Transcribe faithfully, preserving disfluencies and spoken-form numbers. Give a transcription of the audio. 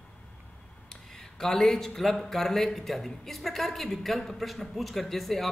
College, club, कार्यालय इत्यादि में। इस प्रकार के विकल्प प्रश्न पूछकर जैसे आप।